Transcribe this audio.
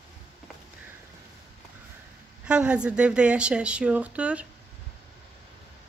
Hal-hazırda evdə yaşayış yoxdur.